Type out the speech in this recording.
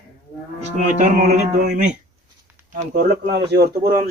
Ijtimoiy tarmoqlarga doimiy hamkorlik qilamiz, yoritib boramiz.